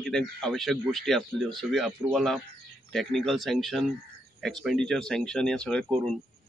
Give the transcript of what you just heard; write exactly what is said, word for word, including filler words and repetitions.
कितें आवश्यक गोश्टी आसल्यो सगळीं अप्रुवलां, technical sanction, expenditure sanction हें सगळें करून.